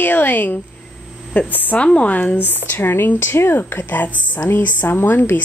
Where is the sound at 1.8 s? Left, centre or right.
Left.